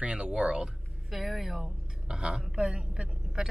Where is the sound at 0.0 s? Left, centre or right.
Right.